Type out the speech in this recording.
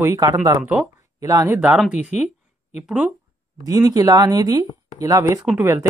పోయి కాటన్ దారంతో ఇలా అనేది దారం తీసి ఇప్పుడు దీనికి ఇలా అనేది ఇలా వేసుకుంటూ వెళ్తే.